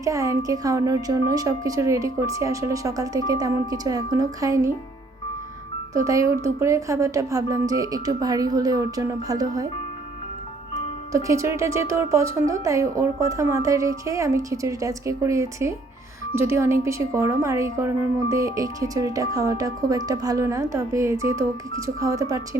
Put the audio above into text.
আয়ানকে খাওয়ানোর জন্য সব কিছু রেডি করছি। আসলে সকাল থেকে তেমন কিছু এখনও খাইনি, তো তাই ওর দুপুরের খাবারটা ভাবলাম যে একটু ভারী হলে ওর জন্য ভালো হয়। তো খিচুড়িটা যেহেতু ওর পছন্দ, তাই ওর কথা মাথায় রেখে আমি খিচুড়িটা আজকে করিয়েছি। যদি অনেক বেশি গরম, আর এই গরমের মধ্যে এই খিচুড়িটা খাওয়াটা খুব একটা ভালো না, তবে যেহেতু ওকে কিছু খাওয়াতে পারছি।